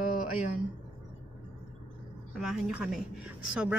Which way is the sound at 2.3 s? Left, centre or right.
Centre.